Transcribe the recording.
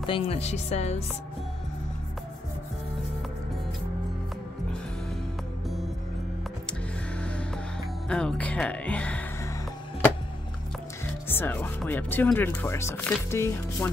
thing that she says. Okay. So we have 204, so 50,